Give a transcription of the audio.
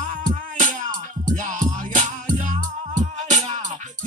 Yeah, yeah, yeah, yeah, yeah.